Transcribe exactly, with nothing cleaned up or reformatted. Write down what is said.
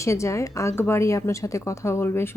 যায়, আগ বাড়িয়ে আপনার সাথে কথা বলবে।